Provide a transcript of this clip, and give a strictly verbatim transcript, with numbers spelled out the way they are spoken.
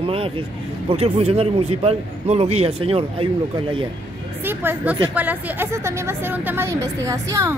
Más. ¿Por qué el funcionario municipal no lo guía, señor? Hay un local allá. Sí, pues no sé cuál ha sido. Eso también va a ser un tema de investigación.